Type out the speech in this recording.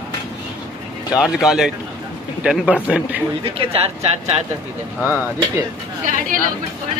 Charge ಖಾಲಿ ಆಯ್ತು, 10%. ಇದಕ್ಕೆ charge charge charge ಅಂತಿದೆ. ಹಾ, ಅದಕ್ಕೆ. ಗಾಡಿಯಲ್ಲಿ ಹೋಗ್ಬಿಟ್ಟು.